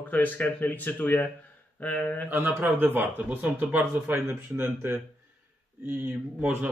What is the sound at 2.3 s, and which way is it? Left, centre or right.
Speech, right.